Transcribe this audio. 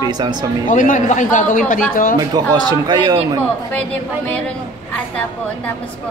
Sounds familiar. O, may mga iba ba kayong gagawin pa dito? Magko-costume kayo? Pwede po, meron ata po. Tapos po,